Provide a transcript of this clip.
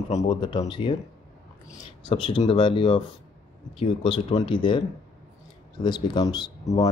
From both the terms here, substituting the value of q equals to 20 there, so this becomes 1.